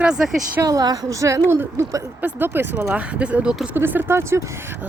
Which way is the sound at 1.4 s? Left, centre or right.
Right.